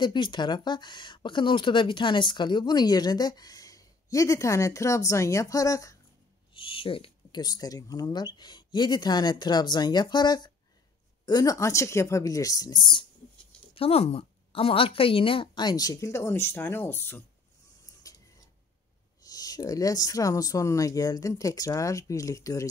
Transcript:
De bir tarafa. Bakın ortada bir tanesi kalıyor. Bunun yerine de 7 tane trabzan yaparak şöyle göstereyim hanımlar. 7 tane trabzan yaparak önü açık yapabilirsiniz. Tamam mı? Ama arka yine aynı şekilde 13 tane olsun. Şöyle sıramın sonuna geldim. Tekrar birlikte öreceğiz.